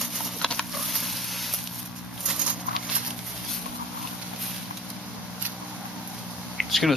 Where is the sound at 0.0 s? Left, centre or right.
Centre.